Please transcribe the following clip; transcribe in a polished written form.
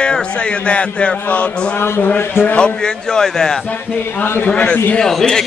Saying that there, folks. Hope you enjoy that. Spectate on the grassy hill. Take